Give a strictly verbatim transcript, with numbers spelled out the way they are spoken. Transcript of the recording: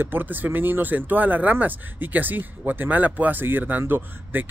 Deportes femeninos en todas las ramas y que así Guatemala pueda seguir dando de